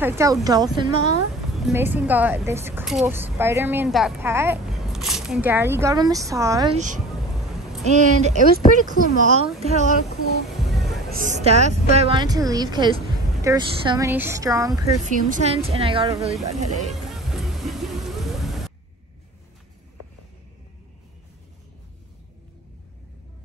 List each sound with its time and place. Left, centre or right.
0.0 s a woman's voice: centre
7.8 s speech: centre
11.1 s a woman's voice: right
15.0 s a woman's voice: right
16.9 s music: centre